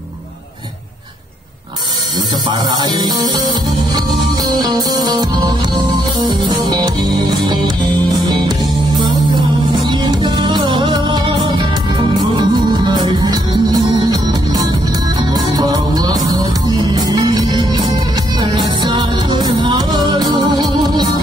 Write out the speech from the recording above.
Dia macam parah aja ni.